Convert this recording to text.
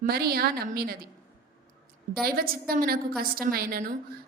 మరియా నమ్మినది. దైవ చిత్తమునకు కష్టమైనను.